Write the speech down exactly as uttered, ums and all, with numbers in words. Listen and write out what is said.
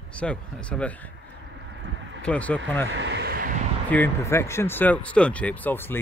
So let's have a close up on a few imperfections. So stone chips, obviously.